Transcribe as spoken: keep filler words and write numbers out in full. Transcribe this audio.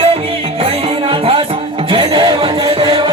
योगी गहिनीनाथासी जय देव जय देव.